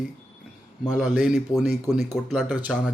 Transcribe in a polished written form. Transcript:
మళ్ళా లేనిపోని కొన్ని కొట్లాటలు చాలా.